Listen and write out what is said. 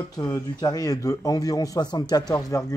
Du carré est de environ 74,8